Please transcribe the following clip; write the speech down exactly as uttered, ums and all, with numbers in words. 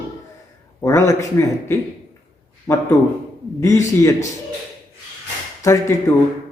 Varalakshmi ಹತ್ತಿ ಮತ್ತು D C H thirty two.